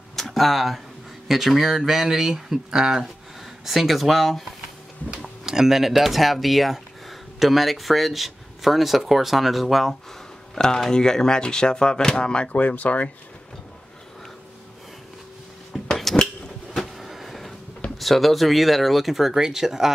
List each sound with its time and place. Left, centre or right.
0.1 s a sound: centre
1.2 s speech: centre
3.6 s speech: centre
5.1 s speech: centre
10.6 s speech: centre
12.5 s speech: left
15.7 s a sound: centre
16.8 s vehicle: centre
17.9 s speech: centre